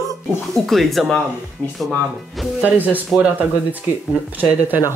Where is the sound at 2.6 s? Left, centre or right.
Right.